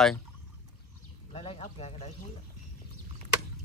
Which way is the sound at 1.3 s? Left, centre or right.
Centre.